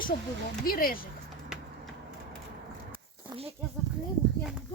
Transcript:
Що було? Дві рижик. Як я закрила, я не.